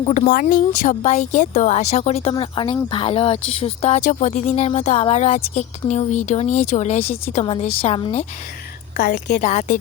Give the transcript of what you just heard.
Good morning সবাইকে। তো আশা করি তোমরা অনেক ভালো আছো, সুস্থ আছো। প্রতিদিনের মতো আবারও আজকে একটা নিউ ভিডিও নিয়ে চলে এসেছি তোমাদের সামনে। কালকে রাতে।